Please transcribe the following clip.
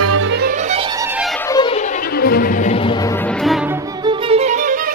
(no speech)